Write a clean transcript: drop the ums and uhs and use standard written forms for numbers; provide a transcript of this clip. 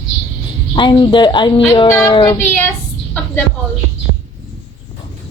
I'm your I'm the prettiest of them all.